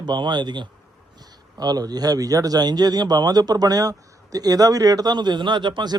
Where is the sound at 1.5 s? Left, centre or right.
Right.